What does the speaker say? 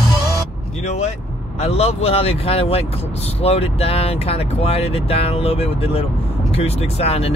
You know what? I love how they kind of went, slowed it down, kind of quieted it down a little bit with the little acoustic sound, and